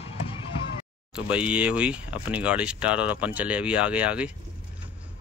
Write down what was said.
तो भाई ये हुई अपनी गाड़ी स्टार्ट और अपन चले अभी आगे आगे।